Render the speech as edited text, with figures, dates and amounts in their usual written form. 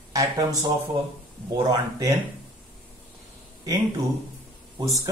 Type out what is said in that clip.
atoms of boron 10 into उसका।